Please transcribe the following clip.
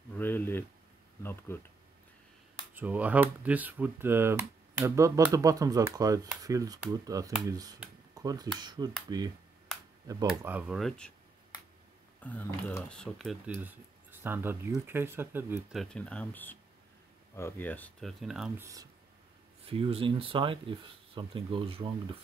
Really not good. So I hope this would, but the buttons are quite, feels good. I think its quality should be above average. And socket is standard UK socket with 13 amps. Yes, 13 amps fuse inside. If something goes wrong, the